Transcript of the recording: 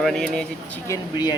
আমরা নিয়ে নিয়েছি চিকেন বিরিয়ানি।